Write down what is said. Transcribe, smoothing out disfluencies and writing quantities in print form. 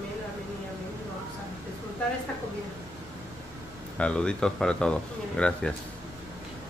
Amén, amén y amén. Y vamos a disfrutar esta comida. Saluditos para todos. Gracias.